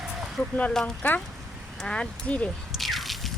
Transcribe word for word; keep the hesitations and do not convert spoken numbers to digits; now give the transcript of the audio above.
শুকনো লঙ্কা আর জিরে।